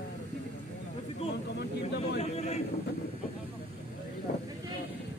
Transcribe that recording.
Come on, keep the ball.